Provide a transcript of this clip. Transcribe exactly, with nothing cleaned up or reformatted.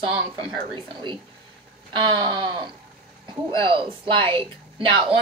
Song from her recently. Um, who else? Like, now on.